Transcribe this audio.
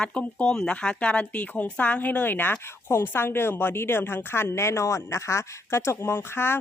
กลมๆนะคะ การันตีโครงสร้างให้เลยนะ โครงสร้างเดิม body เดิมทั้งคันแน่นอนนะคะ กระจกมองข้าง